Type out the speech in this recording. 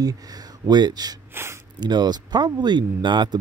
which, you know, is probably not the